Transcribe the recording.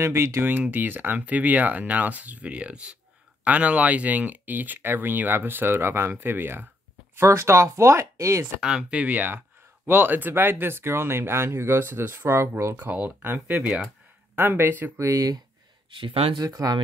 To be doing these Amphibia analysis videos, analyzing every new episode of Amphibia. First off, what is Amphibia? Well, it's about this girl named Anne who goes to this frog world called Amphibia, and basically, she finds a calamity.